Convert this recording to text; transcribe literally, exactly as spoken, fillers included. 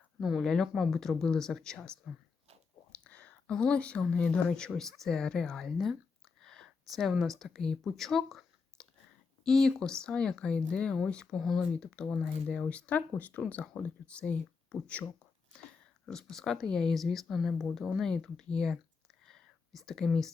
Ну, ляльок, мабуть, робили завчасно. А волосся у неї, до речі, ось це реальне. Це у нас такий пучок і коса, яка йде ось по голові. Тобто вона йде ось так, ось тут заходить у цей пучок. Розпускати я її, звісно, не буду. У неї тут є ось таке місце.